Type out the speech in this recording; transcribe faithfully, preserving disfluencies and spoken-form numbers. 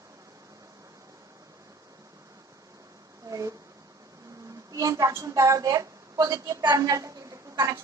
PN junction ডায়োডের positive টার্মিনালটাকে একটু connection.